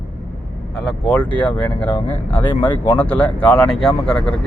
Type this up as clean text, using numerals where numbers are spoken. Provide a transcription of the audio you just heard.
நல்லா குவாலிட்டியாக வேணுங்கிறவங்க, அதே மாதிரி குணத்தில் கால் அணைக்காமல் கறக்கிறதுக்கு.